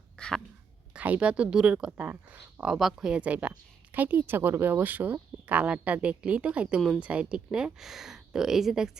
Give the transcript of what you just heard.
খাইবা তো দূরের কথা, অবাক হয়ে যাইবা। খাইতে ইচ্ছা করবে অবশ্য, কালারটা দেখলেই তো খাইতে মন চায়, ঠিক না? তো এই যে দেখছেন।